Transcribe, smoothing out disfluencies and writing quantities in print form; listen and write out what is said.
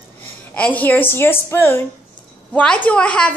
And here's your spoon. Why do I have